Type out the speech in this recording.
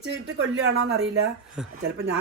കൊല്ലുകയാണോന്നറിയില്ല, ചിലപ്പോ ഞാൻ.